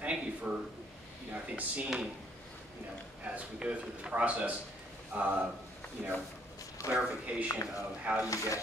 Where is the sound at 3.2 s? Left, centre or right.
Centre.